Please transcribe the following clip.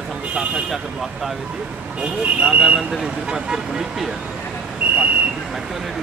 සමග සාකච්ඡා කරපු අවස්ථාවේදී ඔහු නාගානන්දට ඉදිරිපත් කරපු ලිපිය මැතිවරණයට.